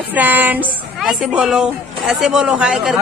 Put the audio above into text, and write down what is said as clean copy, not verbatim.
Friends, ऐसे बोलो, ऐसे बोलो, हाय कर।